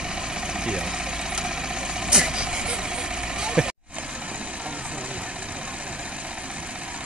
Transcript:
Diolch.